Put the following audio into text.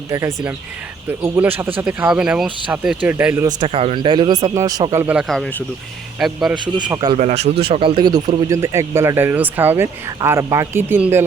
দেখাইছিলাম। তো ওগুলোর সাথে সাথে খাওয়াবেন এবং সাথে হচ্ছে ডাইলোরসটা খাওয়াবেন। ডাইলোরস আপনার সকালবেলা খাওয়াবেন, শুধু একবারে, শুধু সকালবেলা, শুধু সকাল থেকে দুপুর পর্যন্ত একবেলা ডাইলোরস খাওয়াবেন। আর বাকি 3 বেলা।